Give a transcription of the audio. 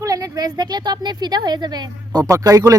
লাইনের ড্রেস দেখলে তো আপনি ফিদা হয়ে যাবেন। ও, পাক্কা।